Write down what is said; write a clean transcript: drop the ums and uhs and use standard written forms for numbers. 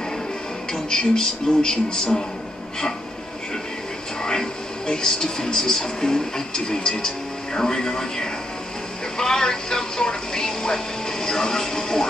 Gunships launching, sir. Huh. Should be a good time. Base defenses have been activated. Here we go again. They're firing some sort of beam weapon. Jarvis, report.